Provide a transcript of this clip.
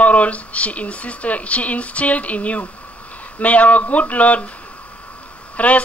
Morals she instilled in you. May our good Lord rest.